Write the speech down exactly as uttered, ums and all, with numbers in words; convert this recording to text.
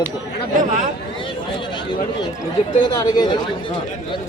నువ్వు చెప్తే కదా అడిగేది.